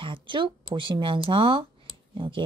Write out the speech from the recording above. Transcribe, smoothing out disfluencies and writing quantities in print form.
자, 쭉 보시면서 여기에.